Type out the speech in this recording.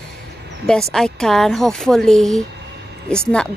Best I can. Hopefully it's not.